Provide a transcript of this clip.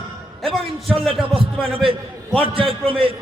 এবং ইনশাল্লাহ এটা বাস্তবায়ন হবে পর্যায়ক্রমে।